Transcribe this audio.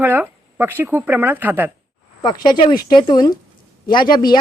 फळं पक्षी खूप प्रमाणात खातात. पक्ष्याच्या विष्ठेतून या ज्या बिया.